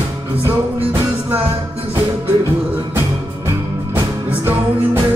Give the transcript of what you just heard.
They stone you just like they said they would. They stone you.